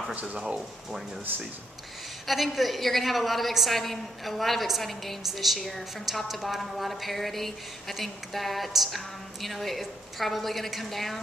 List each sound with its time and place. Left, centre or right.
0.1 s speech: right
2.2 s a woman's voice: centre